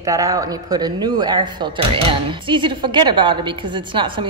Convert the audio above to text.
That out and you put a new air filter in. It's easy to forget about it because it's not something